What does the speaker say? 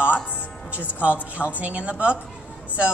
Dots, which is called Celting in the book. So